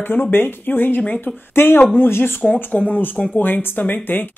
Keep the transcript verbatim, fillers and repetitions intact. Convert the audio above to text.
Que o Nubank, e o rendimento tem alguns descontos, como nos concorrentes também tem.